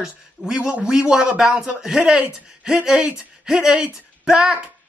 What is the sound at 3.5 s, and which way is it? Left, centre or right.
Speech, centre.